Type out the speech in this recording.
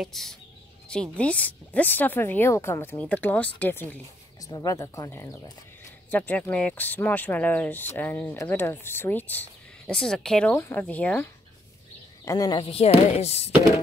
See, this stuff over here will come with me. The glass, definitely, because my brother can't handle that. Flapjack mix, marshmallows, and a bit of sweets. This is a kettle over here. And then over here is the